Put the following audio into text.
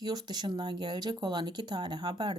Yurt dışından gelecek olan iki tane haber.